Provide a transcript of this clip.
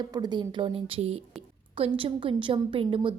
ఇప్పుడు దీంట్లో నుంచి కొంచెం కొంచెం పిండి ముద్ద.